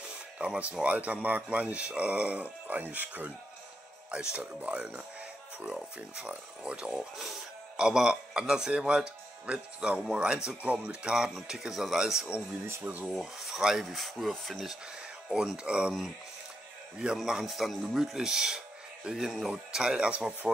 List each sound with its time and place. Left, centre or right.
0.4 s speech: right
4.1 s speech: centre
10.6 s speech: right
11.1 s speech: centre
12.8 s speech: right
13.2 s speech: centre
13.8 s speech: centre; by 15.9 s right
17.3 s speech: centre